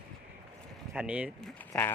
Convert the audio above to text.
คันนี้